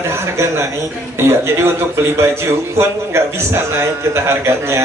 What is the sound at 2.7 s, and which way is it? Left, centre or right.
A man's voice, right.